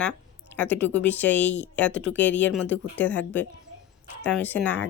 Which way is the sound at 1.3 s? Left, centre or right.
Left.